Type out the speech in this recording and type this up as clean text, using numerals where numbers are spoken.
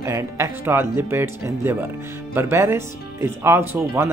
And extra lipids in liver. Berberis is also one